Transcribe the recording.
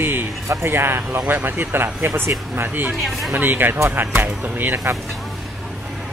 ที่พัทยาลองแวะมาที่ตลาดเทพประสิทธิ์มาที่มณีไก่ทอดหาดใหญ่ตรงนี้นะครับ